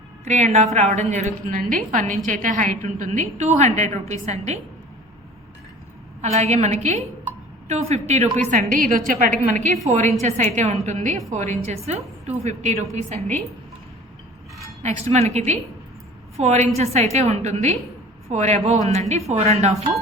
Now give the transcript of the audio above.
3.5 రావడం జరుగుతుందండి. 1 ఇంచ్ అయితే హైట్ ఉంటుంది. 200 రూపీస్ అండి. అలాగే మనకి 250 రూపీస్ అండి. ఇది వచ్చేపాటికి మనకి 4 ఇంచెస్ అయితే ఉంటుంది. 4 ఇంచెస్, 250 రూపీస్ అండి. నెక్స్ట్ మనకి ఇది 4 ఇంచెస్ అయితే ఉంటుంది. 4 అబోవ్ ఉందండి, 4.5.